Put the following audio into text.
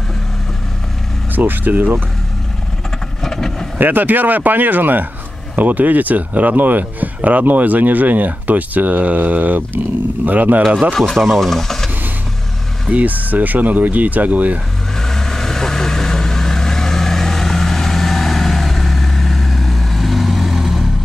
Слушайте движок. Это первое пониженное. Вот видите, родное занижение, то есть родная раздатка установлена. И совершенно другие тяговые.